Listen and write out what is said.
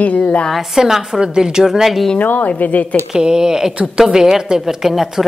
Il semaforo del giornalino, e vedete che è tutto verde perché naturalmente.